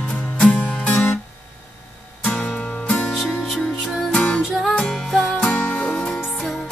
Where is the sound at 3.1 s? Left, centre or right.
Centre.